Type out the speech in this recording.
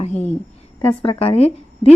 आहे. त्याचप्रकारे.